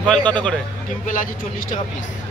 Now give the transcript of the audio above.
ফল কত করে? টিম্পেল আছে 40 টাকা পিস।